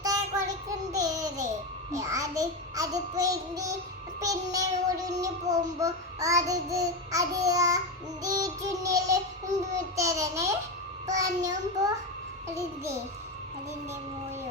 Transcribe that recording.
കൊടുക്കണ്ടേ? അത് പിന്നെ ഉരുഞ്ഞു പോകുമ്പോ അത് ചുന്നില് തരണേ പറഞ്ഞപ്പോ അതിന്റെ.